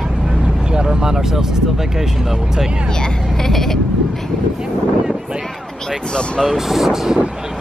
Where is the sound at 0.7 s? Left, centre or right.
Right.